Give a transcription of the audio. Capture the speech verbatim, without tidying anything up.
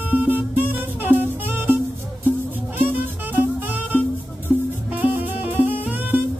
(no speech)